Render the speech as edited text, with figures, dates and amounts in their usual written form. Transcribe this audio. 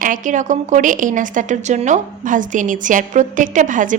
একই রকম করে এই নাস্তাটার জন্য ভাজ দিয়ে নিচ্ছি। আর প্রত্যেকটা ভাজে